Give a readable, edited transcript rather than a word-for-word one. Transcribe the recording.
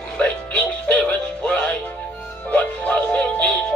Making spirits bright. What fun it is.